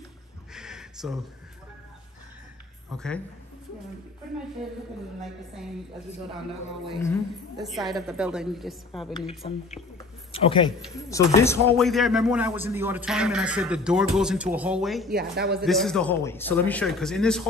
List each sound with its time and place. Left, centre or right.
0.5 s a sound: centre
2.9 s speech: centre
6.9 s a woman's voice: centre
10.3 s speech: centre
15.1 s speech: right
15.6 s speech: centre